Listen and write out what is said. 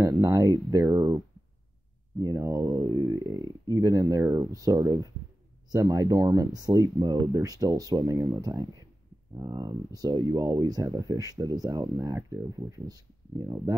At night, they're, you know, even in their sort of semi-dormant sleep mode, they're still swimming in the tank. So you always have a fish that is out and active, which was, you know, that.